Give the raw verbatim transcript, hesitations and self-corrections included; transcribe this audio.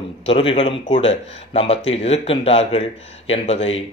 துறவிகளும் கூட நம் மத்தியில் இருக்கின்றார்கள் என்பதை.